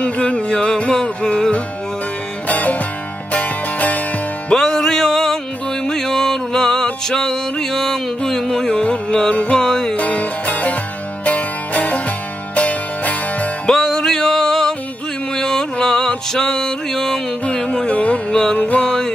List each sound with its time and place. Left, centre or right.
0.0 s music: left
0.5 s music: centre
2.4 s music: left
4.6 s music: centre
9.9 s music: left
13.7 s music: centre
17.5 s music: left
18.3 s music: centre
18.6 s music: left